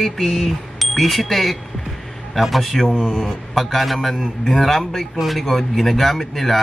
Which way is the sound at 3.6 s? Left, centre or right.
Centre.